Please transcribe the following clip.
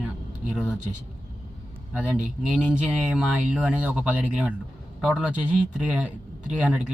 ఈరోజు వచ్చేసి. అదండి, ఈ నుంచి మా ఇల్లు అనేది ఒక 17 కిలోమీటర్లు. టోటల్ వచ్చేసి 300.